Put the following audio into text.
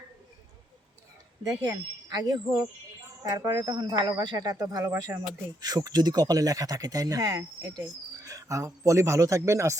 দেখেন, আগে হোক, তারপরে তখন ভালোবাসাটা তো ভালোবাসার মধ্যেই। সুখ যদি কপালে লেখা থাকে, তাই না? হ্যাঁ, এটাই। পলি, ভালো থাকবেন।